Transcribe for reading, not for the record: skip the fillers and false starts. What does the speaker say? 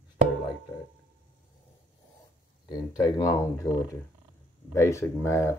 Straight like that. Didn't take long, Georgia. Basic math.